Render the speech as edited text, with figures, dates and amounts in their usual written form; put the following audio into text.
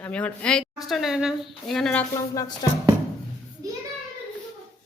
আমি এখন এই ফ্লাক্সটা নেয় না, এখানে রাখলাম ফ্লাক্সটা।